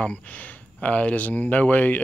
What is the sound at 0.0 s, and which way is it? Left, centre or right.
Speech, left.